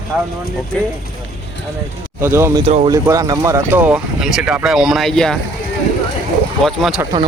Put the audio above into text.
Okay, તો જો મિત્રો, ઓલીકોરા નંબર હતો અને સીટ આપણે હમણાં આવી ગયા, પાંચમા છઠ્ઠો.